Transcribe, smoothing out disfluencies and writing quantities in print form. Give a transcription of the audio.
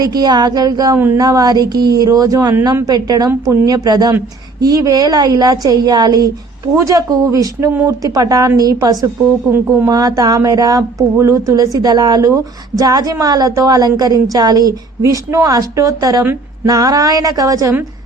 ఆకలిగా ఉన్నవారికి ఈరోజు అన్నం పెట్టడం పుణ్యప్రదం. ఈ వేళ ఇలా చెయ్యాలి. పూజకు విష్ణుమూర్తి పటాన్ని పసుపు, కుంకుమ, తామర పువ్వులు, తులసి దళాలు, జాజిమాలతో అలంకరించాలి. విష్ణు అష్టోత్తరం, నారాయణ కవచం.